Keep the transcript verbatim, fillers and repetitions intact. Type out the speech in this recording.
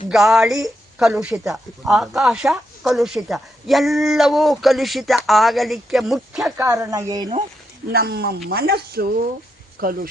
ಗಾಳಿ ಕಲುಷಿತ, ಆಕಾಶ ಕಲುಷಿತ, ಎಲ್ಲವೂ ಕಲುಷಿತ ಆಗಲಿಕ್ಕೆ ಮುಖ್ಯ ಕಾರಣ ಏನು? ನಮ್ಮ ಮನಸ್ಸು ಕಲುಷಿತ.